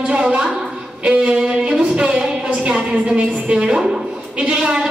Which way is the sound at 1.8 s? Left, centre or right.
Right.